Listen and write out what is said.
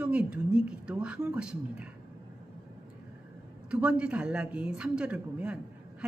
눈이기도 한 것입니다. 두 번째 단락인 3절을 보면.